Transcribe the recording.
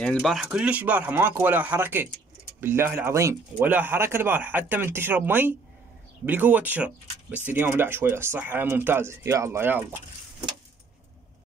يعني البارحة كلش البارحة ماكو ولا حركة، بالله العظيم ولا حركة البارحة، حتى من تشرب مي بالقوة تشرب. بس اليوم لا، شوية الصحة ممتازة. يا الله يا الله.